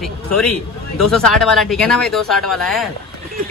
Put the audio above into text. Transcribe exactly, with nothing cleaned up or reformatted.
Sorry दो सौ साठ वाला, ठीक है ना भाई, दो सौ साठ वाला है।